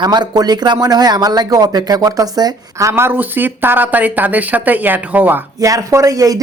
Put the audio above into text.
আমার কলিগরা মনে হয় আমার লাগে অপেক্ষা করতেছে, আমার উচিত তাড়াতাড়ি তাদের সাথে অ্যাড হওয়া। এরপরে এই।